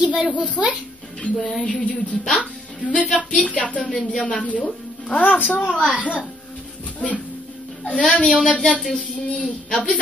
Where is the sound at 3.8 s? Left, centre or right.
Centre.